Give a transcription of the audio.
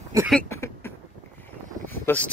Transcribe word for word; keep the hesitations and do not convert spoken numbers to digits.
Let's